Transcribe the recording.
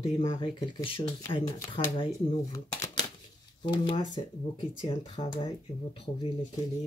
Démarrer quelque chose, un travail nouveau. Pour moi, vous quittez un travail et vous trouvez l'équilibre.